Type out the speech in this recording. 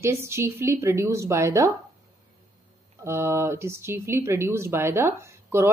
It is chiefly produced by the choroid.